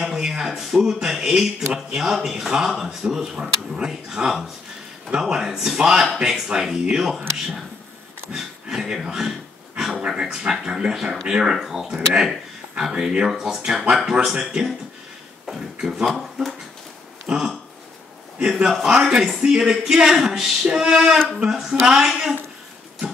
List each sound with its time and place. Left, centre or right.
0.0 s speech: centre
15.8 s speech: centre
17.3 s speech: centre
18.5 s speech: centre
19.4 s speech: centre